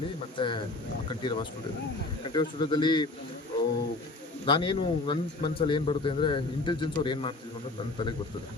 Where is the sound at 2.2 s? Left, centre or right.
Centre.